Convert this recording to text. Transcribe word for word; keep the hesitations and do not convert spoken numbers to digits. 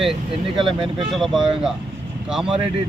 ఎన్నికల మేనిఫెస్టోలో భాగంగా కామారెడ్డి.